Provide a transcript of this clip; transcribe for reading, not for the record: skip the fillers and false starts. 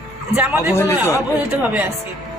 যে আমাদের অবহেলিত ভাবে আছি।